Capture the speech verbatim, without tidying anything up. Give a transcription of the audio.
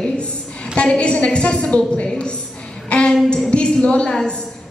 That it is an accessible place, and these lolas.